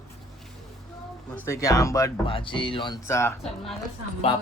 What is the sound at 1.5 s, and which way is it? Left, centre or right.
Speech, centre.